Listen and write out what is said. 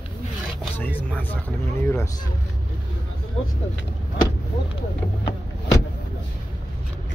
Olsangiz mazza qilib minib yurasiz.